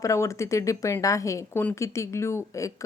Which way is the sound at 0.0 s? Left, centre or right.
Left.